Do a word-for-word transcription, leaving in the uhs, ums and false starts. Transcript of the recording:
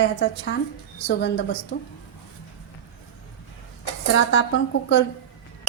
ह्याचा छान सुगंध बसतो. तर आता आपण कुकर.